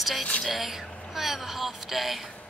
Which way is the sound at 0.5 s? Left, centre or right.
Centre.